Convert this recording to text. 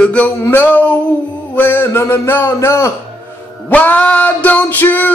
Go nowhere, no, no, no, no. Why don't you?